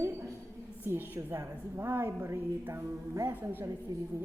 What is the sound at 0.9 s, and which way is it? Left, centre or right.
Speech, right.